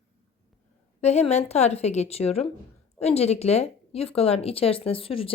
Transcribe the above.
Ve hemen tarife geçiyorum. Öncelikle yufkaların içerisine süreceğim.